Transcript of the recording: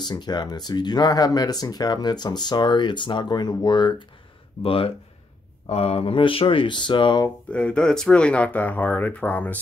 Cabinets. If you do not have medicine cabinets, I'm sorry, it's not going to work, but I'm going to show you. So it's really not that hard, I promise.